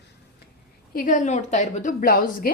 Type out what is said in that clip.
ಈಗ ನೋಡ್ತಾ ಇರ್ಬೋದು, ಬ್ಲೌಸ್ಗೆ.